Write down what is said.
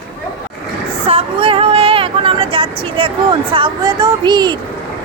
Subway হয়ে এখন আমরা যাচ্ছি। দেখুন সাবওয়েতেও ভিড়।